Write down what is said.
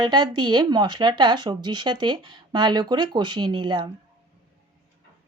জলটা দিয়ে মশলাটা সবজির সাথে ভালো করে কষিয়ে নিলাম।